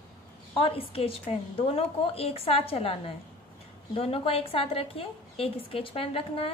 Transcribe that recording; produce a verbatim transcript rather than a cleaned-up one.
और sketch pen दोनों को एक साथ चलाना है। दोनों को एक साथ रखिए, एक स्केच पेन रखना है।